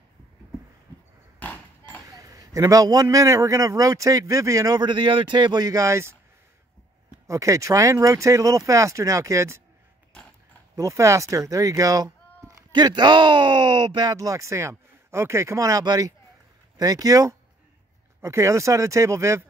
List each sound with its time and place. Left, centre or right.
1.4 s a sound: left
2.0 s a man's voice: right
4.8 s speech: right
7.2 s a man's voice: right
10.8 s speech: right
12.7 s speech: right
14.1 s speech: right
15.8 s a man's voice: right